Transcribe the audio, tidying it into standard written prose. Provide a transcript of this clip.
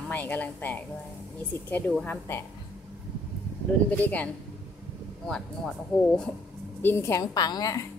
ใหม่กำลังแตกด้วย มีสิทธิ์แค่ดูห้ามแตะ ลุ้นไปด้วยกัน นวดนวด โอ้โห ดินแข็งปังอะ